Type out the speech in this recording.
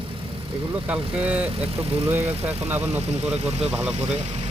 এগুলো কালকে একটু ভুল হয়ে গেছে, এখন আবার নতুন করে করবে ভালো করে।